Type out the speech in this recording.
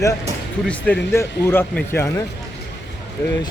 Turistlerin de uğrak mekanı.